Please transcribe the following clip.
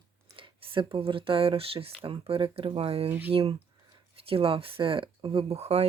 Все повертаю рашистам, перекриваю їм в тіла, все вибухає.